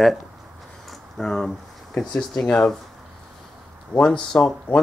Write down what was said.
Consisting of one